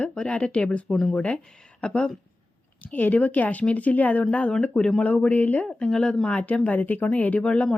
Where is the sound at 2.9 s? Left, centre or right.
Left.